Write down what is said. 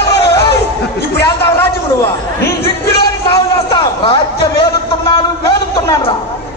ఇప్పుడు వెళ్తావు రాజ్యం నువ్వు? దిక్కులేని సాగు చేస్తావు. రాజ్యం వేలుతున్నాను, వేలుతున్నాను రా.